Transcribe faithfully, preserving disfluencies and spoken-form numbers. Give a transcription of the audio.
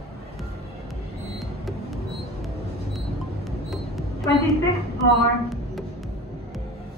Twenty-sixth floor.